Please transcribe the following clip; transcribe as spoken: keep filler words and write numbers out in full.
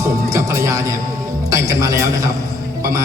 ผมกับภรรยาเนี่ยแต่งกันมาแล้วนะครับ ประมาณ